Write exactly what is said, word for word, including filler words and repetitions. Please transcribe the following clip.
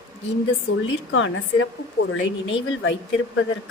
இந்த சொல்லிற்கான சிறப்புப் பொருளை நினைவில் வைத்திருப்பதற்காக.